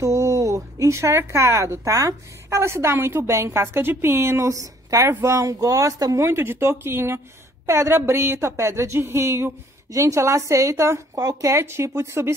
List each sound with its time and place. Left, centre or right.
0.0 s speech: right
6.2 s speech: right